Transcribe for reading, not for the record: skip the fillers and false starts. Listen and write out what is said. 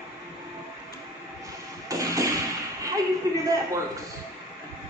How you figure that works?